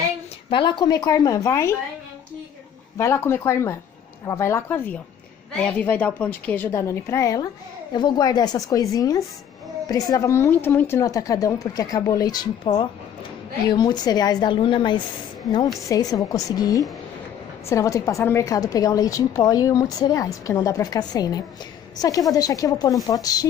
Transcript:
Vai lá comer com a irmã, vai? Vai lá comer com a irmã. Ela vai lá com a Vi, ó. Aí a Vi vai dar o pão de queijo da Noni pra ela. Eu vou guardar essas coisinhas. Precisava muito, muito no atacadão, porque acabou o leite em pó e o multicereais da Luna, mas não sei se eu vou conseguir ir. Senão eu vou ter que passar no mercado pegar um leite em pó e o multicereais, porque não dá pra ficar sem, né? Só que eu vou deixar aqui, eu vou pôr num potinho.